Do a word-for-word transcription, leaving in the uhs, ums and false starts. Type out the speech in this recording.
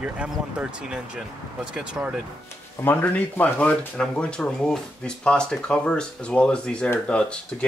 Your M one thirteen engine. Let's get started. I'm underneath my hood and I'm going to remove these plastic covers as well as these air ducts to gain